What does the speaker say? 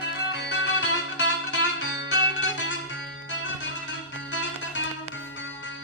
(no speech)